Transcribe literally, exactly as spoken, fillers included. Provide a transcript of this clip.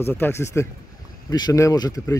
Za taksiste više ne možete prići.